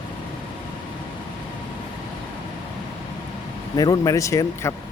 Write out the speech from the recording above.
ในรุ่น Minor Change ครับ